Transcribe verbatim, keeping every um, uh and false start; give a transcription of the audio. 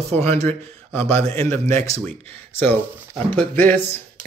four hundred uh, by the end of next week. So I put this.